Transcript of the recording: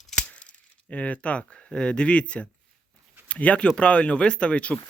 Так, дивіться. Як його правильно виставити, щоб